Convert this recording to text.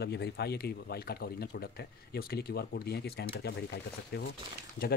ये वेरीफाई है कि वाइल्ड कार्ड का ओरिजिनल प्रोडक्ट है, ये उसके लिए QR code दिए हैं कि स्कैन करके आप वेरीफाई कर सकते हो। जगह।